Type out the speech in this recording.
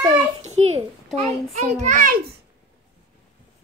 So cute. Don't say my.